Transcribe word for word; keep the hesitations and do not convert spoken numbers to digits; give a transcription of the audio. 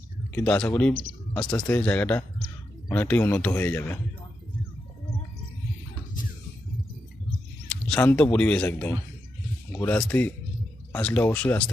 কিন্তু আশা করি আস্তে আস্তে জায়গাটা অনেকটাই উন্নত হয়ে যাবে। শান্ত পরিবেশ একদম, ঘুরে আসতেই আসলে অবশ্যই আসতে।